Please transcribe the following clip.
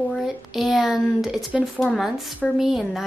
For it. And it's been 4 months for me, and